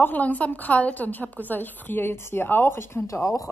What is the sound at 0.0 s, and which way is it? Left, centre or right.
A woman's voice, left.